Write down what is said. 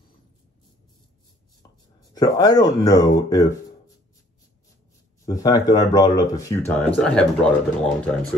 So I don't know if the fact that I brought it up a few times, and I haven't brought it up in a long time, so